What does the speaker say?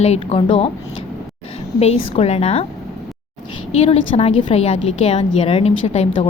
ಇಟ್ಕೊಂಡು ಬೇಯಿಸ್ಕೊಳ್ಳೋಣ. ಈರುಳ್ಳಿ ಚೆನ್ನಾಗಿ ಫ್ರೈ ಆಗಲಿಕ್ಕೆ ಒಂದು 2 ನಿಮಿಷ ಟೈಮ್ ತಗೊಳ್ಳುತ್ತೆ.